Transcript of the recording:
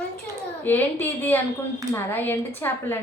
ఏంటి ఇది అనుకుంటున్నారా? ఎండు చేపలు.